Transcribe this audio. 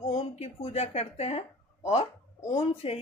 ओम की पूजा करते हैं और ओम से।